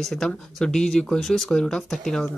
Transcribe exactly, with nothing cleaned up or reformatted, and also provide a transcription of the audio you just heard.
చేసేద్దాం. So D is equals to square root of thirteen అవుతుంది.